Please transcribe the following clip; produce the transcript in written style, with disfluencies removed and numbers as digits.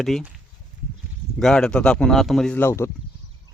गाड्या तर आपण आतमध्येच लावतो.